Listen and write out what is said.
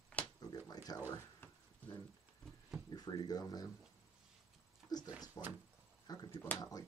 Go get my tower. And then you're free to go, man. This deck's fun. How can people not like